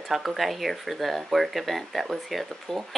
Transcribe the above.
Taco guy here for the work event that was here at the pool.